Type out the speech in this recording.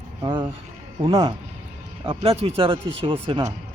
पुन्हा आपल्याच विचाराची शिवसेना.